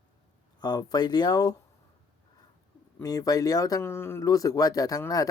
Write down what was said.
ไฟเลี้ยว มีไฟเลี้ยวทั้งรู้สึกว่าจะทั้งหน้า